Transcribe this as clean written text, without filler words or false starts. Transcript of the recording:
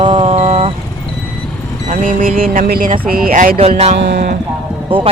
Namili na si Idol ng ukay.